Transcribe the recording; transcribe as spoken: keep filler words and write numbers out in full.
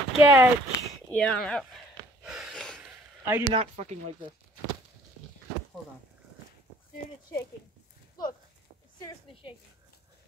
Sketch. Yeah, I'm out. I do not fucking like this. Hold on. Dude, it's shaking. Look, it's seriously shaking.